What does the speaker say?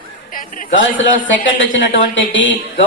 Girls లో second వచ్చినటువంటి D.